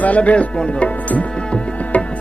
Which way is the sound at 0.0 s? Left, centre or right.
Left.